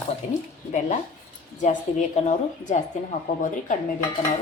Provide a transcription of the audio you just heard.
ಹಾಕೋತೀನಿ. ಬೆಲ್ಲ ಜಾಸ್ತಿ ಬೇಕನ್ನೋರು ಜಾಸ್ತಿನೂ ಹಾಕೋಬೋದು ರೀ, ಕಡಿಮೆ ಬೇಕನ್ನೋರು.